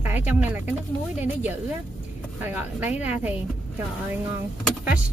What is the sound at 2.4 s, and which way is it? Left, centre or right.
Speech, centre.